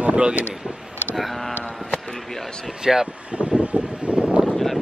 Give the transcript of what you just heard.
Ngobrol gini. Nah, itu lebih asik. Siap.